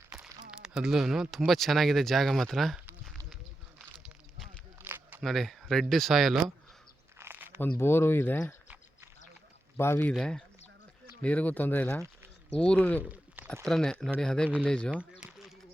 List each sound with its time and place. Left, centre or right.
0.1 s speech: centre
5.2 s speech: centre
7.3 s crumpling: right
7.6 s speech: left
9.7 s speech: left
10.2 s speech: centre
11.2 s speech: left
12.5 s speech: centre
13.1 s a sound: right
13.7 s speech: centre